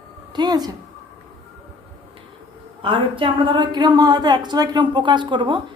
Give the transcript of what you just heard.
ঠিক আছে? আর হচ্ছে আমরা ধরো কিরম হয়তো 100 কিরম প্রকাশ করব।